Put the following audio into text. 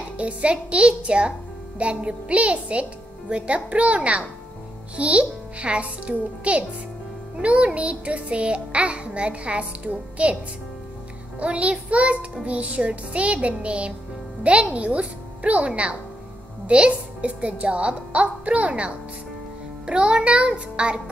Is a teacher, then replace it with a pronoun. He has two kids. No need to say Ahmed has two kids. Only first we should say the name, then use pronoun. This is the job of pronouns. Pronouns are